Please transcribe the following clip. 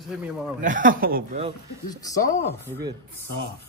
Just hit me in my arm. No, bro. You're soft. You're good. Soft.